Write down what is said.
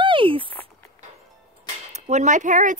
nice. When my parrots